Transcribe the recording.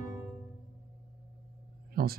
J'en sais.